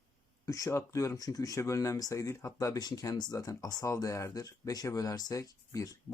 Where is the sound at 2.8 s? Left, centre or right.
Left.